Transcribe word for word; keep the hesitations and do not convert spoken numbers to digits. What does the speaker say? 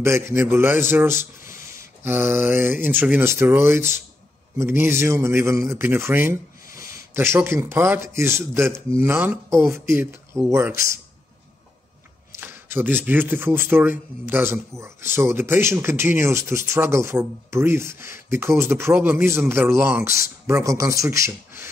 Back nebulizers, uh, intravenous steroids, magnesium, and even epinephrine. The shocking part is that none of it works. So this beautiful story doesn't work. So the patient continues to struggle for breath because the problem isn't their lungs, bronchoconstriction.